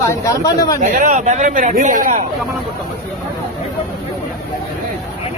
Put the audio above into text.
కనపడివ్వండి.